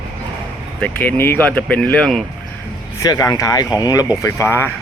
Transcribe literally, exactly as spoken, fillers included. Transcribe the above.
แต่เคสนี้ก็จะเป็นเรื่อง เสื้อกลางท้ายของระบบไฟฟ้า